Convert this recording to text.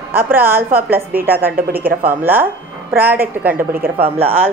அப்புறம் alpha plus beta கண்டுபிடிக்கிற formula, product கண்டுபிடிக்கிற ஃபார்முலா.